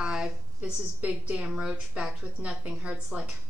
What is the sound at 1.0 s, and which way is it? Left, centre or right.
A woman's voice, right.